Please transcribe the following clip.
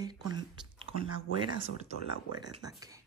Con la güera, sobre todo la güera es la que.